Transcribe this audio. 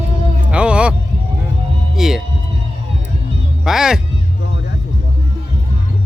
เอา อี ไป